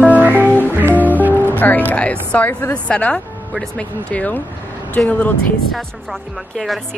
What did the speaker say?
All right guys, sorry for the setup. We're just making do. Doing a little taste test from Frothy Monkey. I gotta see